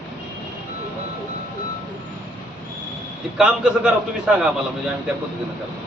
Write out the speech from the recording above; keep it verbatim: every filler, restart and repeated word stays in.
म्हणजे काम कसं करा तुम्ही सांगा आम्हाला, म्हणजे आम्ही त्या पद्धतीनं करतो.